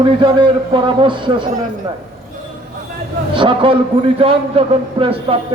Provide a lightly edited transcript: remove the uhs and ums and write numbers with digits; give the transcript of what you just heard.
গুণীজনের পরামর্শ শুনেন নাই। সকল গুণীজন যখন প্রেস ক্লাব।